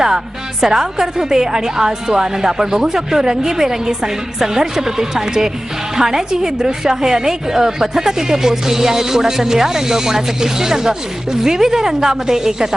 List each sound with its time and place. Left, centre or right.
0.6 s a woman's voice: centre